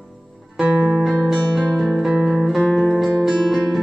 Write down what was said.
(no speech)